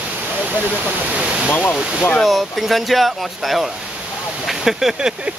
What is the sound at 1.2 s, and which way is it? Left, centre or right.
Speech, centre.